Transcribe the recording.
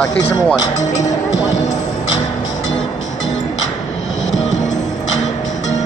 Case number 1. Case number 1.